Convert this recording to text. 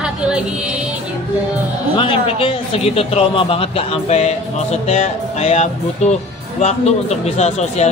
Hati lagi gitu. Emang MPK segitu trauma banget, Kak, sampai maksudnya kayak butuh waktu untuk bisa sosial.